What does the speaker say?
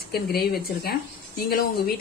Chicken gravy வச்சுருக்கேன். நீங்களும் உங்கள் வீட்டில்.